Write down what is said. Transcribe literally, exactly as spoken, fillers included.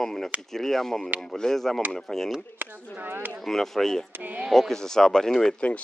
Mnafikiria ama mnaomboleza ama mnafanya nini? Mnafurahia? Okay, sasa, but anyway, thanks.